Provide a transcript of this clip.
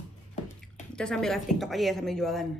Kita sambil live TikTok aja ya, sambil jualan.